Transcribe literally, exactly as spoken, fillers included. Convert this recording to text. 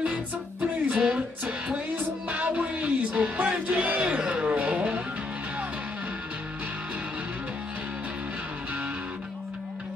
It's a please, well, it's a please, my weasel, thank you.